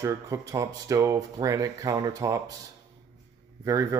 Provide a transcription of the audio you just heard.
Cooktop stove, granite countertops. Very, very